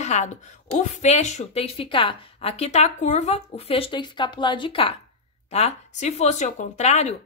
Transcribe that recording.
Errado. O fecho tem que ficar, aqui tá a curva, o fecho tem que ficar pro lado de cá, tá? Se fosse ao contrário,